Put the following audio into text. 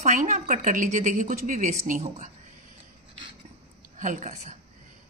Fine आप cut कर लीजिए, देखिए कुछ भी वेस्ट नहीं होगा, हल्का सा।